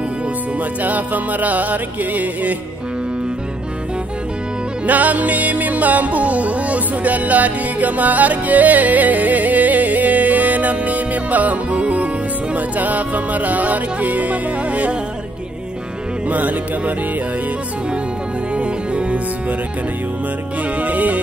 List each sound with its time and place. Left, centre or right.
0.6 s music: right
4.8 s music: right
16.3 s music: right
18.5 s music: right
20.7 s music: right